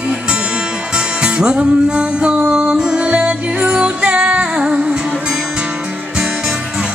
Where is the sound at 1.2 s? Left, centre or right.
Centre.